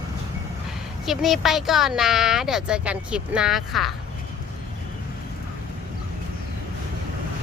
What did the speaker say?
คลิปนี้ไปก่อนนะ เดี๋ยวเจอกันคลิปหน้าค่ะ